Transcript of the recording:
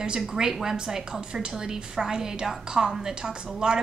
There's a great website called fertilityfriday.com that talks a lot